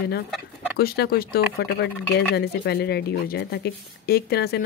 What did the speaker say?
है ना कुछ ना कुछ तो फटाफट गैस जाने से पहले रेडी हो जाए, ताकि एक तरह से ना।